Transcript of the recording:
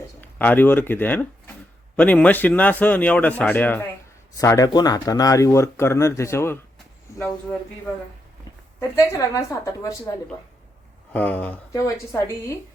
आरी वर्क किती आहे ना, पण हे मशीन ना असं आणि एवढ्या साड्या. नाही. साड्या कोण हाताना आरी वर्क करणार त्याच्यावर? ब्लाऊज वर बी बघा, तरी त्यांच्या लग्नाला 7-8 वर्ष झाले बा. तेव्हाची साडी ही.